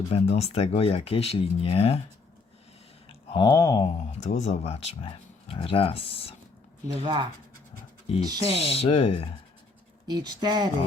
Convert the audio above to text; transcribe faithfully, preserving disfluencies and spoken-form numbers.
Będą z tego jakieś linie. O, tu zobaczmy. Raz. Dwa. I Trzy. trzy. I cztery.